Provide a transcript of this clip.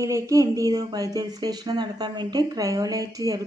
ലേക്ക് എന്ത് ചെയ്തു? വൈദ്യുത വിശ്ലേഷണം നടത്താൻ വേണ്ടി ക്രയോലൈറ്റ് ചേർത്തു.